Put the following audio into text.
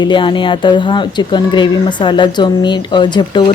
आणि आता हा चिकन ग्रेव्ही मसाला जो मी झेप्टोवर.